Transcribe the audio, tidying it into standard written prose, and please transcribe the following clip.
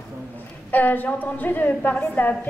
J'ai entendu parler de la